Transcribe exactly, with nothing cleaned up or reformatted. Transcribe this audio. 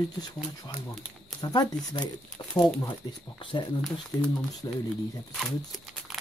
I just want to try one. So I've had this about a fortnight, this box set, and I'm just doing them slowly, these episodes.